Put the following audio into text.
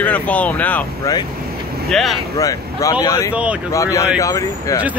You're gonna follow him now, right? Yeah. Right. Rob Yanni? Follow us all, 'cause we're Rob Yanni like, Comedy? Yeah. Just